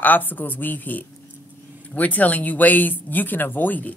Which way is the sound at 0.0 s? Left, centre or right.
Left.